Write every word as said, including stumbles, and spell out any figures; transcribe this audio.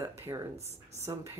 That parents, some parents,